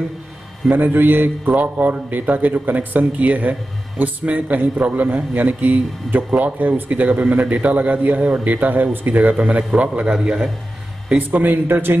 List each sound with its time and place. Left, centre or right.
0.7 s a man's voice: right
1.5 s a man's voice: right; by 10.5 s centre
11.1 s a man's voice: right